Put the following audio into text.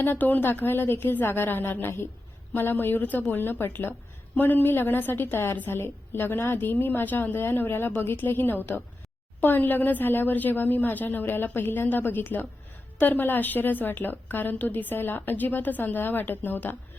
त्यांना तोंड दाखवायला देखील जागा राहणार नाही. मला मयूरचं बोलणं पटलं, म्हणून मी लग्नासाठी तयार झाले. लग्नाआधी मी माझ्या आंधळ्या नवऱ्याला बघितलंही नव्हतं, पण लग्न झाल्यावर जेव्हा मी माझ्या नवऱ्याला पहिल्यांदा बघितलं तर मला आश्चर्यच वाटलं, कारण तो दिसायला अजिबातच आंधळा वाटत नव्हता.